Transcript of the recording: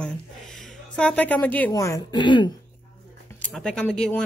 So I think I'm gonna get one. I think I'm gonna get one.